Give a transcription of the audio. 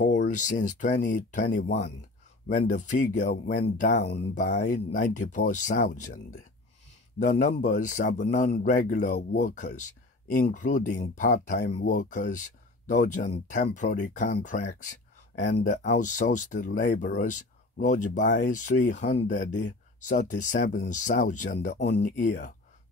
Fall since 2021, when the figure went down by 94,000. The numbers of non-regular workers, including part-time workers, those on temporary contracts, and outsourced laborers, rose by 337,000 on year.